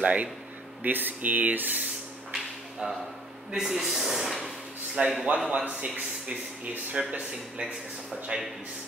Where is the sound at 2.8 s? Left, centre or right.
Right.